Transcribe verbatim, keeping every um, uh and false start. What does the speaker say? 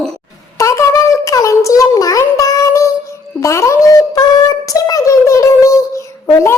தகவல் களஞ்சியம் நான் தானே, தரணி போற்றி மகிழ்ந்திடுமே. உலக.